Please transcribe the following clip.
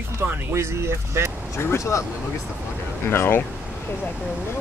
Funny. Wheezy F. Should we wait till that limo gets the fuck out? No. Because like we're a little.